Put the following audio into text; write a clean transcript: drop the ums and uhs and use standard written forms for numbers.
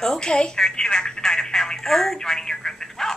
Okay. There are two expedited families that are joining your group as well.